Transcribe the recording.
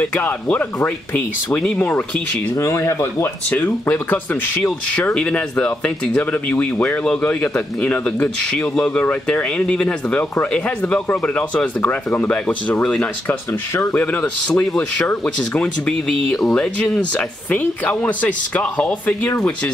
it. God, what a great piece. We need more Rikishis. We only have like, what, two? We have a custom Shield shirt. Even has the authentic WWE Wear logo. You got the, you know, the good Shield logo right there, and it even has the Velcro. It has the Velcro, but it also has the graphic on the back, which is a really nice custom shirt. We have another sleeveless shirt, which is going to be the Legends, I think, I want to say Scott Hall figure, which is